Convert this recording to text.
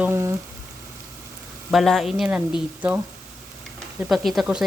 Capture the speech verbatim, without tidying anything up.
Yung balain niya nandito. So, ipakita ko sa